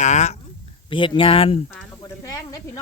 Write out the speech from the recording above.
ไปเฮ็ดงาน บ่ได้แพงเด้พี่น้อง